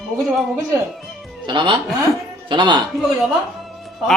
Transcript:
বকেছে বাবা, বকেছে। সোনামা। হ্যাঁ? সোনামা। কি বকেছে বাবা?